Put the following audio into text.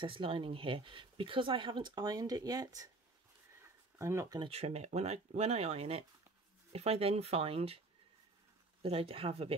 Excess lining here. Because I haven't ironed it yet, I'm not going to trim it. When I iron it, if I then find that I have a bit